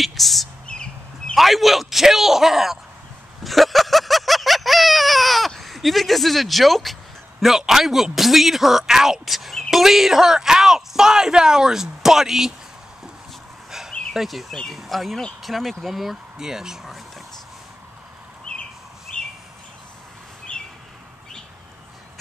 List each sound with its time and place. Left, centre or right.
0.0 s speech: centre
0.7 s bird: centre
1.3 s speech: centre
3.4 s a sound: centre
5.6 s speech: centre
13.7 s dog: centre
14.7 s speech: centre
19.1 s bird: left
20.5 s a sound: left